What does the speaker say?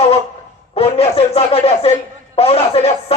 बोंडे असेल, चाकाटे असेल, पावडा असेल, या.